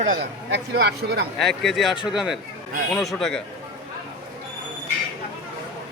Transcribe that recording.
টাকা, 1 কিলো 800 গ্রাম। 1 কেজি 800 গ্রামের 1500 টাকা।